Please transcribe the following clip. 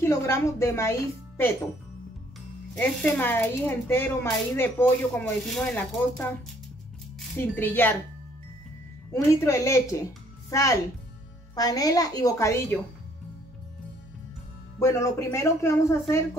Kilogramos de maíz peto. Este maíz entero, maíz de pollo, como decimos en la costa, sin trillar. Un litro de leche, sal, panela y bocadillo. Bueno, lo primero que vamos a hacer